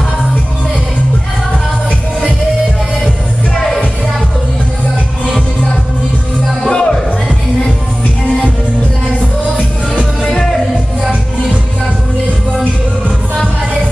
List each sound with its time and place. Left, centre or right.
6.7 s music: left
10.2 s music: centre